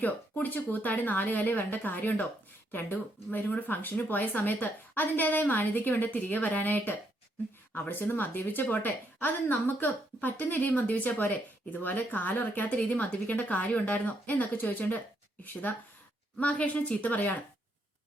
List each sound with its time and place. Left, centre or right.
0.0 s a woman's voice: left
3.3 s a woman's voice: left
16.4 s a woman's voice: left